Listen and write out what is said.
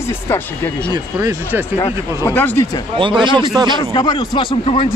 Здесь старший, я вижу. Нет, с проезжей части уйдите, пожалуйста. Подождите. Он подошел к Я старшему. разговариваю с вашим командиром.